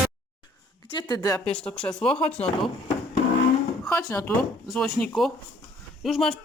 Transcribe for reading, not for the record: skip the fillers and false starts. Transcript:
Gdzie ty drapiesz to krzesło? Chodź no tu. Chodź no tu, złośniku. Już masz.